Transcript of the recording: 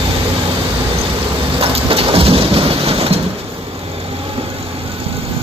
(no speech)